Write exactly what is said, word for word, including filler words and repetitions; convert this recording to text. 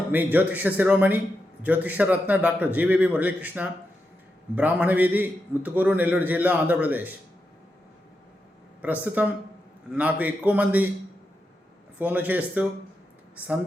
మీ జ్యోతిష శిరోమణి, జ్యోతిష రత్న doctor GVB Muralikrishna, బ్రాహ్మణ వీధి, ముత్తుకూరు, నెల్లూరు జిల్లా, ఆంధ్రప్రదేశ్. ప్రస్తుతం నాకు ఎక్కువ మంది ఫోన్లు చేస్తూ.